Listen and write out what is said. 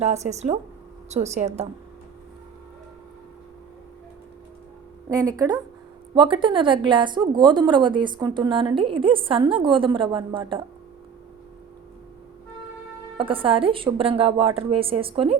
ప్రాసెస్లో చూసేద్దాం. నేను ఇక్కడ 1.5 గ్లాసు గోధుమ రవ్వ తీసుకుంటున్నానండి. ఇది సన్న గోధుమ రవ్వ అన్నమాట. ఒకసారి శుభ్రంగా వాటర్ వేసేసుకొని